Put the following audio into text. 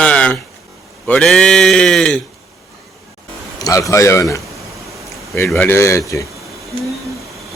হ্যাঁ করে আর খাওয়া যাবে না, পেট ভারী হয়ে যাচ্ছে।